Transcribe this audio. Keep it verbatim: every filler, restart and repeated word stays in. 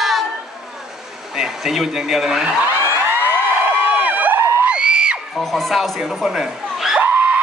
เนี่ยจะหยุดอย่างเดียวเลยนะ ขอขอซาวเสียงทุกคนหน่อย